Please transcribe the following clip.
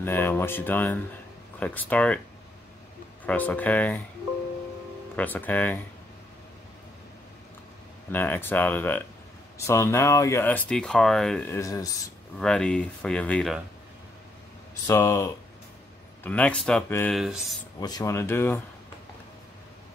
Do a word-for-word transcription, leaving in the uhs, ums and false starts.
And then once you're done, click start, press okay, press okay, and then X out of that. So now your S D card is ready for your Vita. So the next step is what you wanna do.